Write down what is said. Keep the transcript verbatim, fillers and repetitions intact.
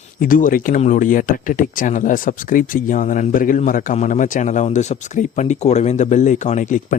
இது வரைக்கும் நம்மளுடைய டிராக்டர்டெக் சேனலை சப்ஸ்கிரைப் செய்யாத நண்பர்கள் மறக்காமல் நம்ம சேனலை வந்து சப்ஸ்கிரைப் பண்ணி கூடவே இந்த பெல் ஐக்கானை கிளிக் பண்ணி.